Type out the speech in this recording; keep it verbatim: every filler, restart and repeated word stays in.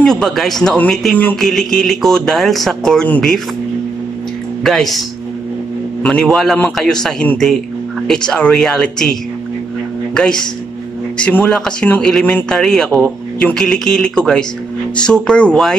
Nyo ba guys na umitim yung kilikili ko dahil sa corned beef? Guys, maniwala man kayo sa hindi, it's a reality. Guys, simula kasi nung elementary ako, yung kilikili ko guys, super white.